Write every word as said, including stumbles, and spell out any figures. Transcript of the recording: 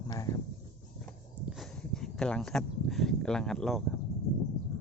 มาครับ กำลังหัดกำลังหัดลอกครับ